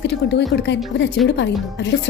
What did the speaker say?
കൊണ്ടുപോയി കൊടുക്കാൻ അവൻ അച്ഛനോട് പറയുന്നു. അവരുടെ.